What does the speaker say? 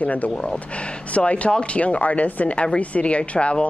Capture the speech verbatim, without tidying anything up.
In the world. So I talk to young artists in every city I travel.